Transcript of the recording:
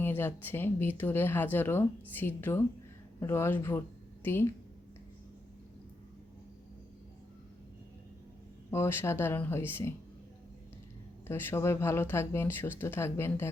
যাচ্ছে, ভিতরে হাজারো ছিদ্র, রস ভর্তি, অসাধারণ হয়েছে। তো সবাই ভালো থাকবেন, সুস্থ থাকবেন।